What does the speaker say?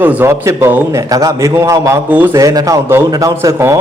ဇောဖြစ်ပုံတဲ့။ဒါကမေကွန်းဟောင်းမှာ90 2003 2019။